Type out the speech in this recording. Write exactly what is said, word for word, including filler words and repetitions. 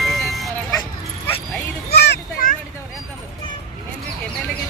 ವಿಜಯಕುಮಾರ್ ಅಣ್ಣವರು ಐದು ಕೋಟಿ ತಯಾರು ಮಾಡಿದವ್ರೆ ಅಂತಂದ್ರು. ಇನ್ನೇನು ಬೇಕು? ಎಮ್ ಎಲ್ ಎಗೆ.